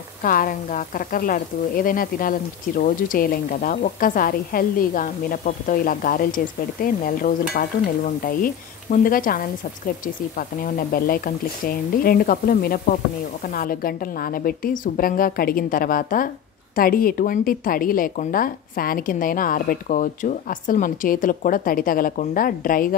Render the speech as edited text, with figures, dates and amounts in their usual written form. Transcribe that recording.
కారంగా కరకరలాడుతూ ఏదైనా తినాలనిపించి రోజు చేయలేం కదా. ఒక్కసారి హెల్తీగా మినపప్పుతో ఇలా గారెలు చేసి పెడితే నెల రోజుల పాటు నిల్వ ఉంటాయి. ముందుగా ఛానల్ని సబ్స్క్రైబ్ చేసి పక్కనే ఉన్న bell icon click చేయండి. 2 కప్పులు మినపప్పుని ఒక 4 గంటలు నానబెట్టి శుభ్రంగా కడిగిన తర్వాత ఎటువంటి తడి లేకుండా ఫ్యాన్ కింద అయినా ఆరబెట్టుకోవచ్చు. అస్సలు మన చేతులకు కూడా తడి తగలకుండా డ్రైగా.